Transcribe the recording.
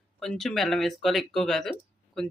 కొంచెం బెల్లం వేసుకోవాలి, ఎక్కువ కాదు. కొంచెం.